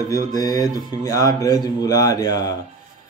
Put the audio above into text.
Review do filme A Grande Muralha.